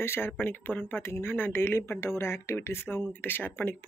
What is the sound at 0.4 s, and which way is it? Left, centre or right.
Speech, left.